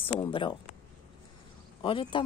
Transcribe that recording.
Sombra, ó. Olha o tamanho.